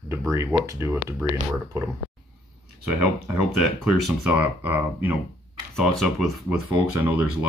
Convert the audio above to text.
debris, what to do with debris and where to put them. So I hope that clears some thoughts up with folks. I know there's a lot.